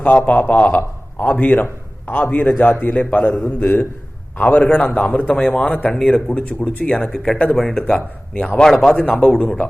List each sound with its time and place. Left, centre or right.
0.0 s a man's voice: centre
7.1 s speech: centre